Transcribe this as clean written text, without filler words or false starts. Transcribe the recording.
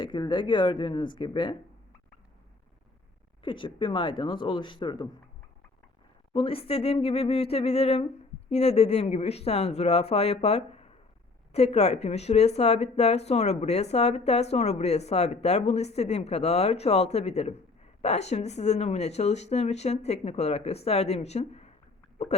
Şekilde gördüğünüz gibi küçük bir maydanoz oluşturdum. Bunu istediğim gibi büyütebilirim. Yine dediğim gibi 3 tane zürafa yapar. Tekrar ipimi şuraya sabitler, sonra buraya sabitler, sonra buraya sabitler. Bunu istediğim kadar çoğaltabilirim. Ben şimdi size numune çalıştığım için, teknik olarak gösterdiğim için bu kadar.